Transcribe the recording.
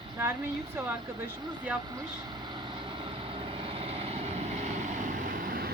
Nermin Yüksel arkadaşımız yapmış.